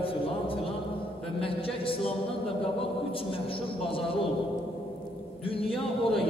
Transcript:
Filan filan və Məkkə İslamdan da qabaq üç məşhur bazarı oldu. Dünya ora.